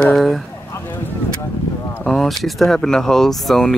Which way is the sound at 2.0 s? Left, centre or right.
Centre.